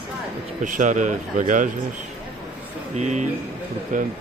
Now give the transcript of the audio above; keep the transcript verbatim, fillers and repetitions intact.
A despachar as bagagens e, portanto,